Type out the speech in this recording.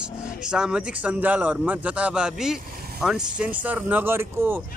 सामाजिक सञ्जालहरूमा जताभावी अनसेन्सर नगरेको।